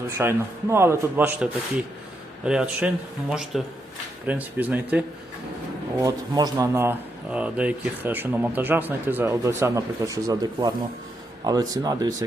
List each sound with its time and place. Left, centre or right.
0.2 s speech: centre